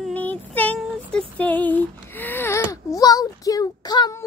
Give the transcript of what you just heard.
Things to see. Won't you come?